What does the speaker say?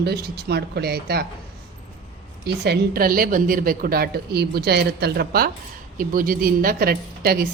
Stitch ಮಾಡ್ಕೊಳ್ಳಿ, ಆಯಿತಾ? ಈ ಸೆಂಟ್ರಲ್ಲೇ ಬಂದಿರಬೇಕು ಡಾಟು. ಈ ಭುಜ ಇರುತ್ತಲ್ರಪ್ಪ, ಈ ಭುಜದಿಂದ ಕರೆಕ್ಟಾಗಿ.